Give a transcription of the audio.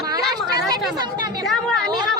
त्या महाराष्ट्रामध्ये. त्यामुळे आम्ही हा.